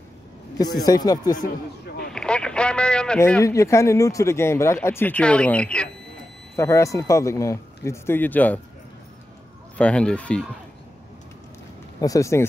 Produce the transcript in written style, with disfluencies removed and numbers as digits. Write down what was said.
This is safe enough distance. Who's the primary on this? Man, you're kind of new to the game, but I teach you later on. Stop harassing the public, man. You just do your job. 500 feet. No such thing as.